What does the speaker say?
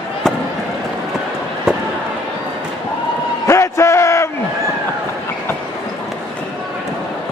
Hit him!